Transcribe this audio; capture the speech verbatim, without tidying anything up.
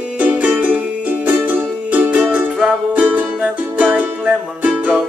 Your trouble melt like lemon drops.